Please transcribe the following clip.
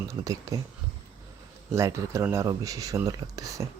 দেখতে, লাইটের কারণে আরো বেশি সুন্দর লাগতেছে।